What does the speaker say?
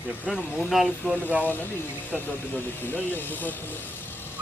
ఎప్పుడైనా 3-4 ఫ్లోర్లు కావాలని ఇంత దొడ్డు దొడ్డు పిల్లర్లు ఎందుకు వస్తుంది?